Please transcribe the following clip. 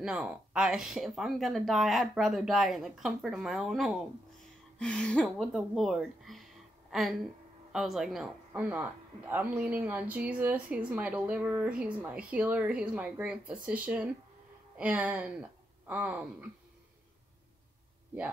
No, if I'm gonna die, I'd rather die in the comfort of my own home with the Lord. And I was like, no, I'm not. I'm leaning on Jesus. He's my deliverer. He's my healer. He's my great physician. And, yeah.